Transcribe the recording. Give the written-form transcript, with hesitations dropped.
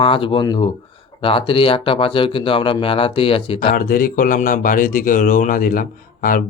পাঁচ বন্ধু। রাত্রি 1টা 5-এও কিন্তু আমরা মেলাতেই আছি। তার দেরি করলাম না, বাড়ির দিকে রওনা দিলাম। আর।